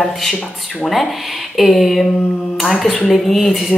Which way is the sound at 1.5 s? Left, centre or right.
Centre.